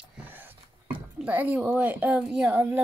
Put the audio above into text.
But anyway, yeah, I'm.